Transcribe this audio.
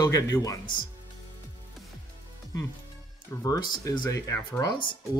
Get new ones. Reverse is a Ampharos.